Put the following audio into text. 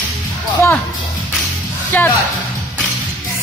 3, 4.